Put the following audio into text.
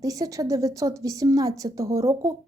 1918 року.